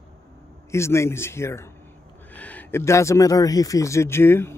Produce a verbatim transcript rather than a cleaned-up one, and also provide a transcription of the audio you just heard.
His name is here. It doesn't matter if he's a Jew.